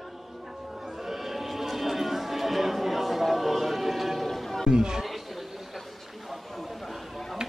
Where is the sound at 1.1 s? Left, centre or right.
Centre.